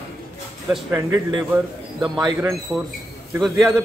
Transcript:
The stranded labour, the migrant force, because they are the